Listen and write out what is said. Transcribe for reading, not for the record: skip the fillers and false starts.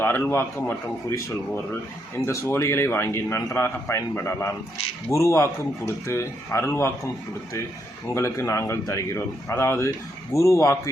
அருள்வாக்கு மற்றும் குறி சொல்பவர்கள் இந்த சோழிகளை வாங்கி நன்றாக பயன்படலாம். குருவாக்கும் கொடுத்து அருள்வாக்கும் கொடுத்து உங்களுக்கு நாங்கள் தருகிறோம். அதாவது குரு வாக்கு.